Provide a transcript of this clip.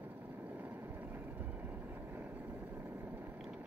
(no speech)